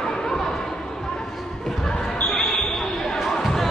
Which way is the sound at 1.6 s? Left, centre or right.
Centre.